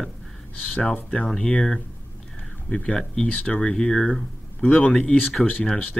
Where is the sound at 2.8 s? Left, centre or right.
Centre.